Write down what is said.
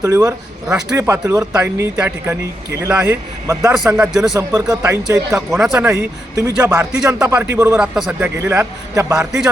पातळीवर, राष्ट्रीय पातळीवर ताईंनी त्या ठिकाणी केलेला आहे. मतदारसंघात जनसंपर्क ताईंच्या इतका कोणाचा नाही. तुम्ही ज्या भारतीय जनता पार्टीबरोबर आत्ता सध्या गेलेल्या आहात, त्या भारतीय